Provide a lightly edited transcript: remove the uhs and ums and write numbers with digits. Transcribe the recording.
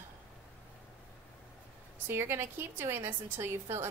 So you're going to keep doing this until you fill in